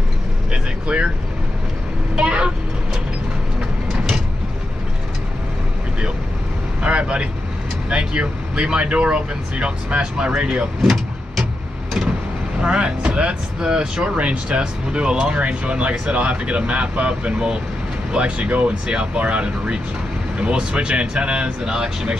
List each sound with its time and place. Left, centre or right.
0.5 s vehicle: right
2.1 s vehicle: right
3.9 s vehicle: centre
6.8 s vehicle: right
7.9 s speech: right
10.8 s vehicle: centre
12.5 s speech: right
14.0 s speech: right; by 22.1 s centre